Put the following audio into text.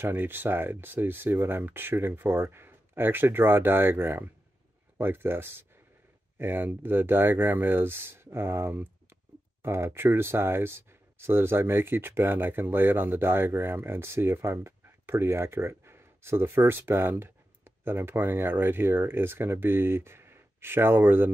On each side, so you see what I'm shooting for. I actually draw a diagram like this, and the diagram is true to size, so that as I make each bend I can lay it on the diagram and see if I'm pretty accurate. So the first bend that I'm pointing at right here is going to be shallower than